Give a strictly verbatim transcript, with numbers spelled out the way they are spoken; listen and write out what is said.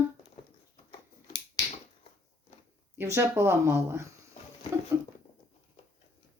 І вже поламала.